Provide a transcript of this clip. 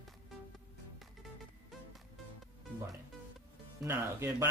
Vale. Nada, que van.